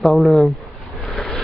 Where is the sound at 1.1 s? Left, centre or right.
Centre.